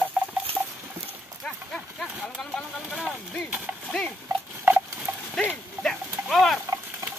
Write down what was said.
Nah, kalem, kalem, kalem, kalem, kalem. Di, keluar.